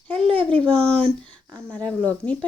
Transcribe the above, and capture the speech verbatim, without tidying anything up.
Hello everyone, આ મારા વ્લોગની.